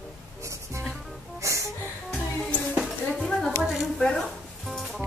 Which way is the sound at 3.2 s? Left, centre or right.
Centre.